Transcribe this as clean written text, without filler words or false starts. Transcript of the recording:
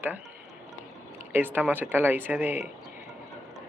Esta maceta la hice de